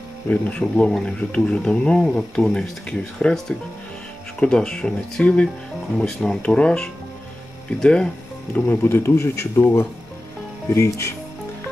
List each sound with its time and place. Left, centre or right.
0.3 s speech: centre
8.6 s speech: left